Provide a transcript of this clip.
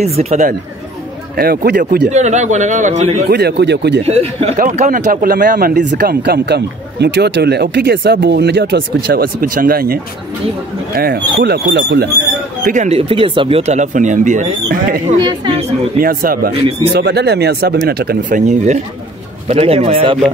Tafadhali. Kuja kuja. Kuja kuja kuja. Kama unataka kula mayai mandizi, come come come. Mtu yote ule. Upige hesabu, unajua watu wasikuchanganye. Kula kula kula. Piga hesabu yote alafu niambie. 700. So badala ya 700 mimi nataka nifanyie hivi. Badala ya 700.